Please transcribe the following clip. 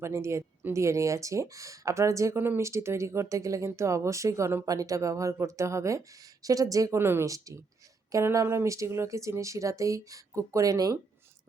পানি দিয়ে দিয়ে নিয়েছি। আপনারা যে কোনো মিষ্টি তৈরি করতে গেলে কিন্তু অবশ্যই গরম পানিটা ব্যবহার করতে হবে, সেটা যে কোনো মিষ্টি। কেননা আমরা মিষ্টিগুলোকে চিনি শিরাতেই কুক করে নেই।